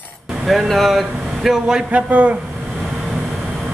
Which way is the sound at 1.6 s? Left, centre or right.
Centre.